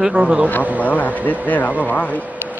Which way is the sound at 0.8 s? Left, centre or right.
Left.